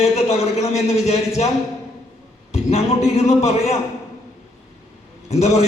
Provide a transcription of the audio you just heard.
തകർക്കണമെന്ന് വിചാരിച്ചാൽ പിന്നെ അങ്ങോട്ട് ഇരുന്ന് പറയാം. എന്താ പറയുക?